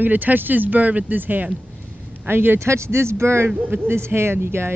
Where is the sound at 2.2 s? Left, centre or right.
Right.